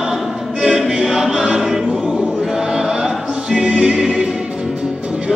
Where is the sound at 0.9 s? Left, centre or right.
Centre.